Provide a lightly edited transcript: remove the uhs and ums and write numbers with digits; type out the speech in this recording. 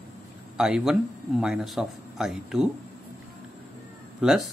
I1 minus of I2 plus.